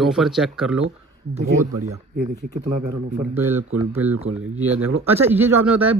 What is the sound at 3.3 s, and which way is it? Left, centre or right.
Speech, centre.